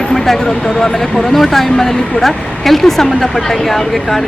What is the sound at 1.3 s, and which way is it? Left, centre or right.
Speech, centre.